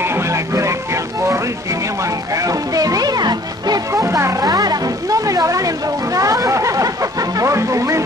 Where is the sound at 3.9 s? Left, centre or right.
Right.